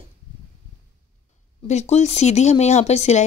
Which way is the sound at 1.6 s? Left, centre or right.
Left.